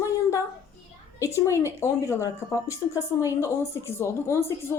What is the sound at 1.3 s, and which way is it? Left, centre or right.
Speech, left.